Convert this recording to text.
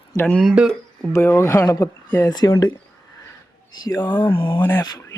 രണ്ട് ഉപയോഗമാണ് ഇപ്പോൾ AC കൊണ്ട്. യാ മോനെ, ഫുൾ.